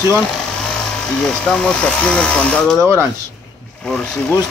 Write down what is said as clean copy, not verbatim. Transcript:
Y estamos aquí en el condado de Orange. Por si gustan.